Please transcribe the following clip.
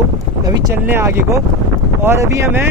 अभी चलने आगे को। और अभी हमें।